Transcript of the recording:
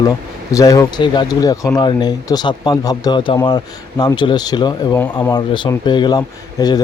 যাই হোক, সেই গাছগুলি এখন আর নেই। তো 7-5 ভাবতে হয়তো আমার নাম চলে এসেছিলো এবং আমার রেশন পেয়ে গেলাম। এই যে।